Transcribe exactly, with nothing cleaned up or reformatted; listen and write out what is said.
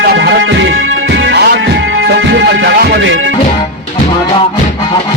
भारत देश आज संपूर्ण जगामध्ये. माझा हा.